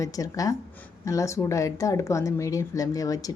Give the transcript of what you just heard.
வச்சுருக்கேன். நல்லா சூடாகிடுத்து அடுப்பை வந்து மீடியம் ஃப்ளேம்லேயே வச்சு.